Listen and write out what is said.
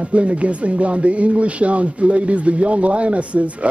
Playing against England, the English young ladies, the young lionesses.